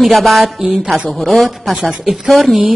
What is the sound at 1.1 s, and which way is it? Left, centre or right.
Speech, centre.